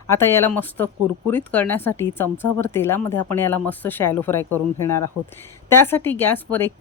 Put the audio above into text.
आता याला मस्त कुरकुरीत करण्यासाठी चमचाभर तेलामध्ये आपण याला मस्त शॅलो फ्राय करून घेणार आहोत. त्यासाठी गॅसवर एक